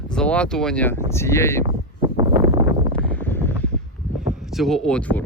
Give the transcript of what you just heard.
Залатування цього отвору.